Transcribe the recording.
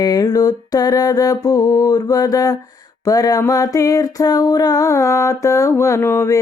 ಏಳುತ್ತರದ ಪೂರ್ವದ ಪರಮತೀರ್ಥ ಉರಾತವನು.